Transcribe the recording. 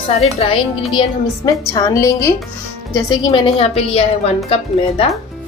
सारे dry ingredient हम इसमें छान लेंगे। जैसे कि मैंने यहाँ पे लिया है 1 कप मैदा।